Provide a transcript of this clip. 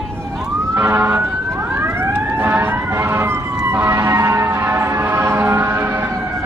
(no speech)